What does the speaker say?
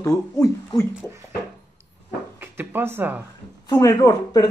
Uy, uy. ¿Qué te pasa? Fue un error, perdón.